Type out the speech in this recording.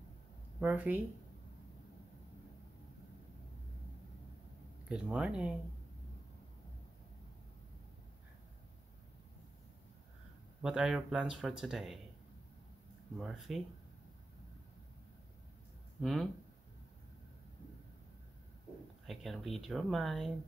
Murphy? Good morning. What are your plans for today, Murphy? Hmm? I can read your mind.